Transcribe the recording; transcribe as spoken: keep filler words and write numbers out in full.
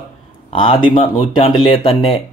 ആദിമ നൂറ്റാണ്ടിലെ തന്നെ.